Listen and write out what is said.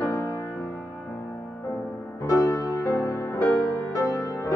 (no speech)